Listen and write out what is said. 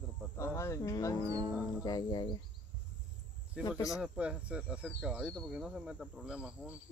Otro para atrás. Ajá, de distancia. Ya. No, pues Sí, porque no se puede hacer caballito porque no se mete problemas uno.